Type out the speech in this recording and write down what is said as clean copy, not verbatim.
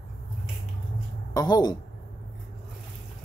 A hole.